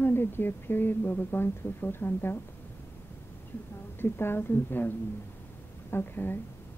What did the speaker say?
200-year period where we're going through a photon belt? 2,000? 2,000 years. Okay.